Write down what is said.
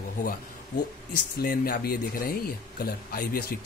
होगा वो इस लेन में आप ये देख रहे हैं, ये कलर IBS।